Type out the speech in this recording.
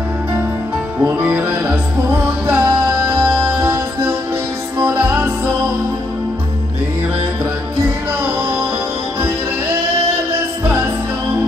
Uniré las puntas de un mismo lazo, me iré tranquilo, me iré despacio.